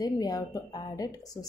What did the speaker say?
Then we have to add it. So